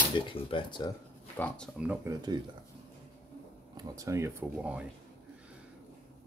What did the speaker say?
little better, but I'm not going to do that. I'll tell you for why.